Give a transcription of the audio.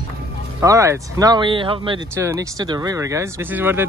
All right, now we have made it to next to the river, guys. This is where they